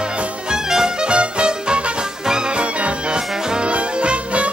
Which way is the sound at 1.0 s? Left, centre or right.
Right.